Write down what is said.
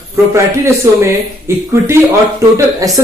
Proprietary ratio में equity और total asset.